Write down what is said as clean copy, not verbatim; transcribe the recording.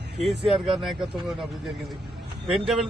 కేసీఆర్ గారి నాయకత్వంలోనే అభివృద్ధి జరిగింది. వెంట.